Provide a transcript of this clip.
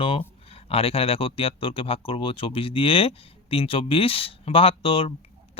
আর এখানে দেখো 73কে ভাগ করবো 24 দিয়ে, 3 24 72।